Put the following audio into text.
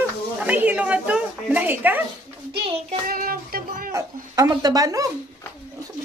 Ah, may hilo nga to. Manahi ka? Di, ka na magtabanog. Ah, magtabanog.